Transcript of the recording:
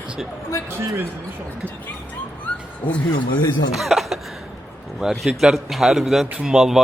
Olmuyor mu heyecanlı? Erkekler harbiden tüm mal.